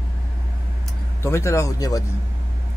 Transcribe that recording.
To mi teda hodně vadí.